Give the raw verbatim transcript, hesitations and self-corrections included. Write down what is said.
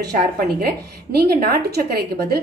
Share பண்ணிக்கிறேன். நீங்கள் நாட்டு சர்க்கரைக்கு பதில்